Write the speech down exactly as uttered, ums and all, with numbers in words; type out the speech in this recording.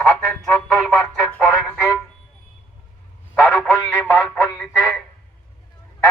হাতের চোদ্দই মার্চের পরের দিন দারুপল্লী মালপল্লীতে।